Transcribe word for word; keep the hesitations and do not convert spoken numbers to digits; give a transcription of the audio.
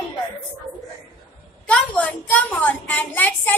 Words. Come one, come all, and let's celebrate.